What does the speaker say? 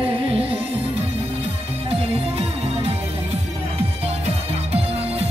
多謝你。